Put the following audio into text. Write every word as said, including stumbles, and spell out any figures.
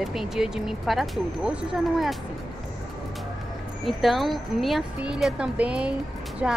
Dependia de mim para tudo. Hoje já não é assim. Então, minha filha também já.